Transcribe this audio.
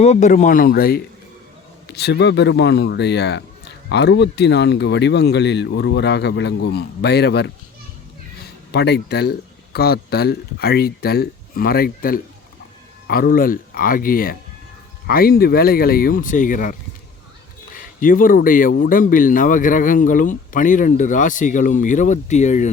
சிவபெருமானுடைய 64 வடிவங்களில் ஒருவராக விளங்கும் பைரவர் படைத்தல், காத்தல், அழித்தல், மறைத்தல், அருளல் ஆகிய 5 வேலைகளையும் செய்கிறார். இவருடைய உடம்பில் நவகிரகங்களும் 12 ராசிகளும் 27.